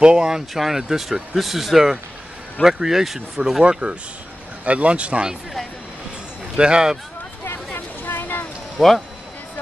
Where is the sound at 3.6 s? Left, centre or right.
Centre.